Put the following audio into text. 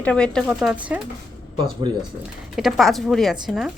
এটা ওয়েটটা কত আছে? 5 ভরি আছে। এটা 5 ভরি আছে না?